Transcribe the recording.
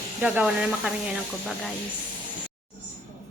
Gagawa na naman kami ngayon ng kuba, guys.